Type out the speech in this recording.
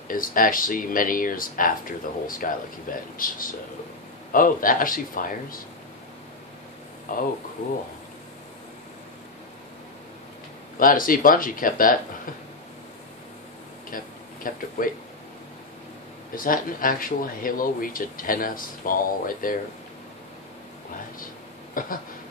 Is actually many years after the whole Skylake event, so... Oh, that actually fires? Oh, cool. Glad to see Bungie kept that. Kept it. Wait. Is that an actual Halo Reach antenna small right there? What?